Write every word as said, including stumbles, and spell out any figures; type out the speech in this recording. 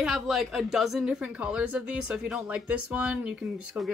They have like a dozen different colors of these, so if you don't like this one, you can just go get